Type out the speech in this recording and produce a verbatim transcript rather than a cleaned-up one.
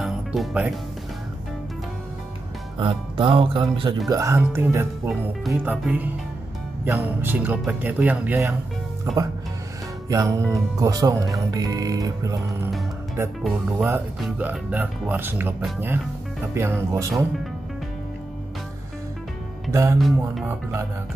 Two pack, atau kalian bisa juga hunting Deadpool movie tapi yang single packnya itu yang dia yang apa, yang gosong, yang di film Deadpool dua itu juga ada keluar single packnya tapi yang gosong. Dan mohon maaf bila ada.